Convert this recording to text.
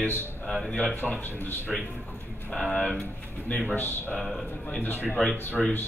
In the electronics industry, with numerous industry breakthroughs.